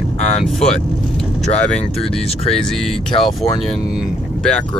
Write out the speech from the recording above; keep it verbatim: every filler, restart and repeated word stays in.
On foot, driving through these crazy Californian back roads.